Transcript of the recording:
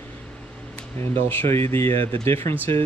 And I'll show you the differences.